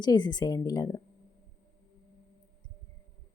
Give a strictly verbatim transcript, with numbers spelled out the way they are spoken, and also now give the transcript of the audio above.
చేసేసేయండి ఇలాగా.